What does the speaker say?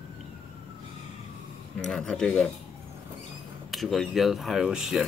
你看它这个椰子，它有写。